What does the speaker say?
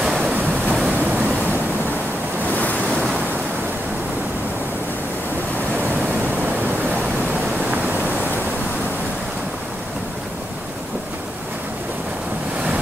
(no speech)